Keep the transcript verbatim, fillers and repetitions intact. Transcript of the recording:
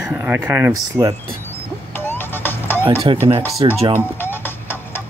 I kind of slipped. I took an extra jump.